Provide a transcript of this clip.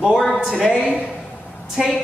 Lord, today, take